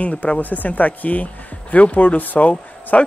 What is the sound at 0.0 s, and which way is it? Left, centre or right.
Speech, left.